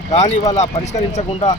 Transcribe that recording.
కానీ వాళ్ళ పరిష్కరించకుండా.